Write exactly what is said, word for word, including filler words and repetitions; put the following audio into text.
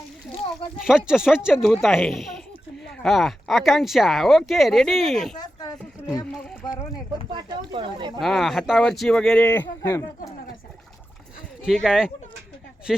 स्वच्छ स्वच्छ धुत आहे. हा आकांक्षा, ओके, रेडी. हा, हातावरची वगैरे. हं. ठीक आहे.